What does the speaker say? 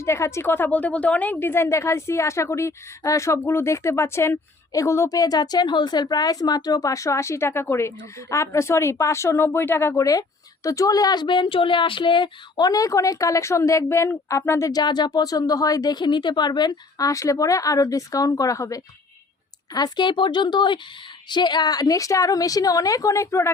দেখাচ্ছি, কথা বলতে বলতে অনেক ডিজাইন দেখাচ্ছি, আশা করি সবগুলো দেখতে পাচ্ছেন। এগুলো পেয়ে যাচ্ছেন হোলসেল প্রাইস মাত্র 580 টাকা করে, সরি 590 টাকা করে। তো চলে আসবেন, চলে আসলে অনেক অনেক কালেকশন দেখবেন, আপনাদের যা যা পছন্দ হয় দেখে নিতে পারবেন। আসলে পরে আরও ডিসকাউন্ট করা হবে। আজকে এই পর্যন্তই। সে নেক্সটে আরও মেশিনে অনেক অনেক প্রোডাক্ট।